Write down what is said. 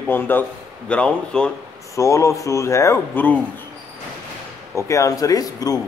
On the ground. So sole of shoes have grooves. Okay, answer is groove.